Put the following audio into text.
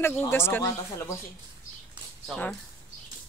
Nagugas ka na. Sa labas eh. Ha?